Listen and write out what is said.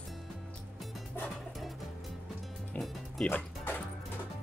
うん、火入ってる。